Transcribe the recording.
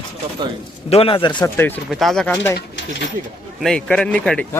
27. 2027 रुपये. ताजा कांदा आहे? नाही, करण निखाडे.